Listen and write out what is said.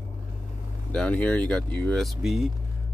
Down here you got USB.